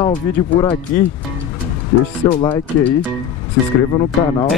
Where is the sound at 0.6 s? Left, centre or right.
Centre.